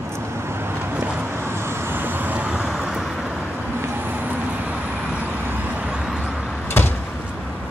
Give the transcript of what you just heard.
(no speech)